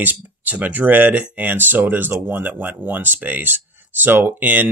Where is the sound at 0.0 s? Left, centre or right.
Right.